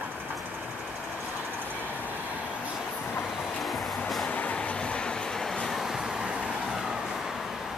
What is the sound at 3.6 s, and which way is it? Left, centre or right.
Music, centre.